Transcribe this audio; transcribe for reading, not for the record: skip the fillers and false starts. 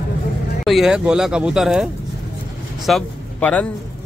तो यह है गोला कबूतर है सब परन।